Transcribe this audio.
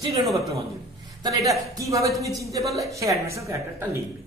শ্রী রেণুপত্র মঞ্জুরি। তাহলে এটা কিভাবে তুমি চিনতে পারলে, সেই অ্যাডমিশন ক্যারেক্টারটা লিখবে।